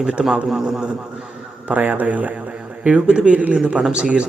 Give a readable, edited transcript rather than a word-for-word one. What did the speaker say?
നിമിത്തമാകുന്നുവെന്ന് പറയാതെ വയ്യ. 70 പേരിൽ നിന്ന് പണം സ്വീകരിച്ച.